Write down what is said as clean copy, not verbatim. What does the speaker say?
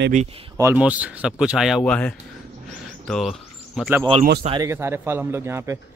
में भी ऑलमोस्ट सब कुछ आया हुआ है। तो मतलब ऑलमोस्ट सारे के सारे फल हम लोग यहाँ पे।